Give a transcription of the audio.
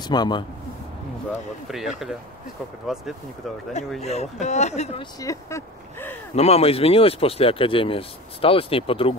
Мама. Ну да, вот приехали. Сколько, 20 лет ты никуда уже, да, не выезжал? Да, это вообще. Но мама изменилась после академии? Стала с ней по-другому?